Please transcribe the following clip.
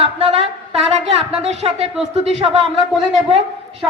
আপনারা তার আগে আপনাদের সাথে প্রস্তুতি সভা আমরা করে নেব।